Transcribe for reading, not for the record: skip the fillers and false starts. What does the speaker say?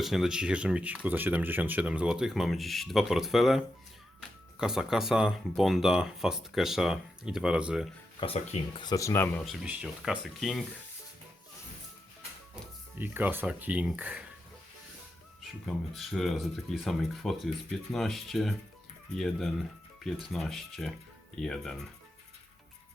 Do dzisiejszym miksiku za 77 zł. Mamy dziś dwa portfele. Kasa Kasa, Bonda, Fast Casha i dwa razy Kasa King. Zaczynamy oczywiście od Kasy King. I Kasa King. Szukamy trzy razy takiej samej kwoty. Jest 15, 1, 15, 1.